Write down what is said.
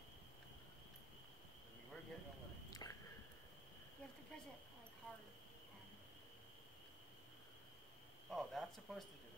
We were getting away. You have to press it like hard. Oh, that's supposed to do it.